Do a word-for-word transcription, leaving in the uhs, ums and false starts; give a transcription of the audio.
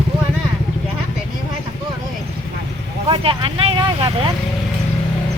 ตัวนะอย่าหักแต่นี้ให้ทั้งตัวเลย ก็จะอันไหนได้ค่ะเพื่อน